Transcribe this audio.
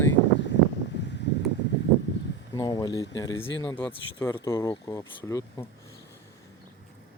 Нова літня резина 24-го року, абсолютно.